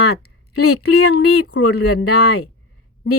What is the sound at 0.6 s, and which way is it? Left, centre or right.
Speech, left.